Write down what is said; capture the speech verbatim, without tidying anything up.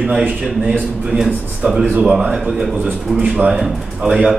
Jeszcze nie jest úplně stabilizowana jako, jako zespół, myślałem, ale jak.